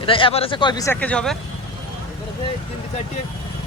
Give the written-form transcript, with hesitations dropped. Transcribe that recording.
এটা এভারেজে কয় piece 1 KG হবে? তিনটে চারটে।